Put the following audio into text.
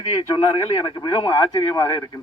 சொன்னார்கள். எனக்கு மிகவும் ஆச்சரியமாக இருக்கின்றது.